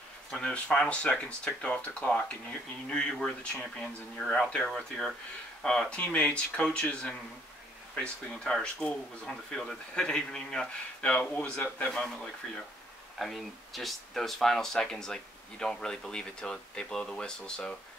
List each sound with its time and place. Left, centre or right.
0.3 s speech: centre